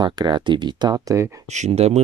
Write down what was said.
Creativitate și îndemână.